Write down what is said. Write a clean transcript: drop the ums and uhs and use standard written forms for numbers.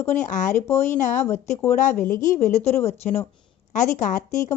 ఆరిపోయిన ఒత్తి కూడా వెలిగి వెలుతురు వచ్చును. అది కార్తీక.